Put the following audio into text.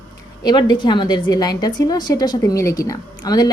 এবার দেখি আমাদের যে লাইনটা ছিল সেটার সাথে মিলে কিনা। আমাদের।